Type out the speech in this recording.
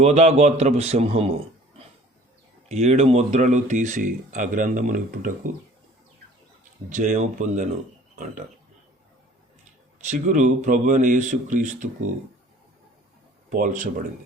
యూదాగోత్రపు సింహము 7 ముద్రలు తీసి ఆ గ్రంథమును విప్పుటకు జయము పొందెను అంటారు. చిగురు ప్రభు అయిన యేసుక్రీస్తుకు పోల్చబడింది.